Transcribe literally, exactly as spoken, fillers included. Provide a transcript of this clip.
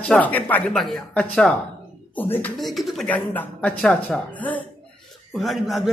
اٹھ کے بھج بھج گیا۔ اچھا۔ اوہ ویکھدے کتے بھجا جاندا۔ اچھا اچھا۔ ہیں، اوہ ساڈی برادری۔